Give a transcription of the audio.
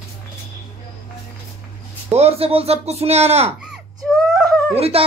जोर से बोल, सबको सुने आना। पूरी।